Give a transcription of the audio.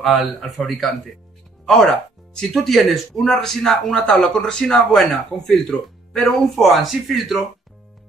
Al fabricante. Ahora, si tú tienes una resina, una tabla con resina buena, con filtro, pero un foam sin filtro,